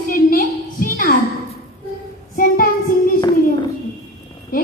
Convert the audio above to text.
Name Srinath. Saint Ann's English medium school.